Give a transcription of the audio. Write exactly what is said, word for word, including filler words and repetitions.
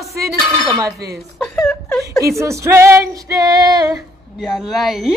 Seeing these things on my face. It's a strange day. They are lying.